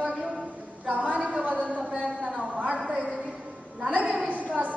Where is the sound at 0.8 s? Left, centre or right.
Right.